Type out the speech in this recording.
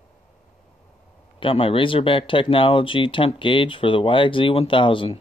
Got my Razorback Technology temp gauge for the YXZ1000.